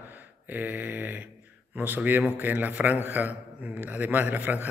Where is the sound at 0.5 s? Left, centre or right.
Right.